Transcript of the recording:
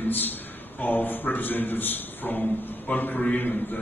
Of representatives from one Korean and